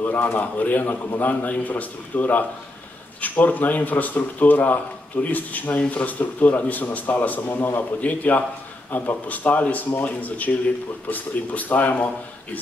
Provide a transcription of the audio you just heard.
Dvorana, urejena komunalna infrastruktura, športna infrastruktura, turistična infrastruktura, niso nastala samo nova podjetja, ampak postali smo in začeli in postajamo.